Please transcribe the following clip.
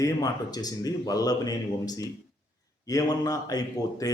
మాట వచ్చేసింది. వల్లభనేని వంశీ ఏమన్నా అయిపోతే.